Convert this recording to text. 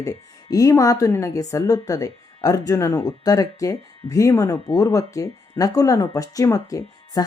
ಈ ಮಾತು ನಿನಗೆ ಸಲ್ಲುತ್ತದೆ. ಅರ್ಜುನನು ಉತ್ತರಕ್ಕೆ, ಭೀಮನು ಪೂರ್ವಕ್ಕೆ, ನಕುಲನು ಪಶ್ಚಿಮಕ್ಕೆ.